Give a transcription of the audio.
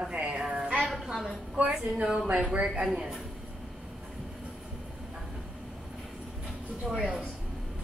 Okay, I have a comment. Of course, you know my work, ano yan? Tutorials.